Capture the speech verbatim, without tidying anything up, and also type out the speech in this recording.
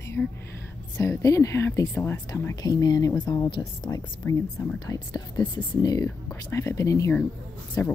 There. So they didn't have these the last time I came in. It was all just like spring and summer type stuff. This is new. Of course, I haven't been in here in several